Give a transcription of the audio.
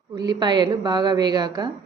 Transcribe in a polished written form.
ఉల్లిపాయలు బాగా వేగాక.